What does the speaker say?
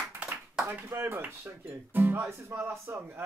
Thank you very much. Thank you. Right, this is my last song.